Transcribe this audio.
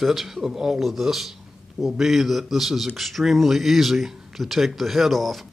Of all of this will be that this is extremely easy to take the head off.